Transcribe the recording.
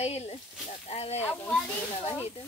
Ahí la tabla con su navajita.